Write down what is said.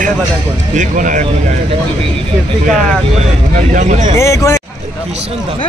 ये कौन आया? कोई आया? कीर्तिका. ये कौन?